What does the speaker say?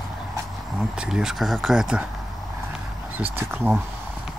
Вот тележка какая-то за стеклом.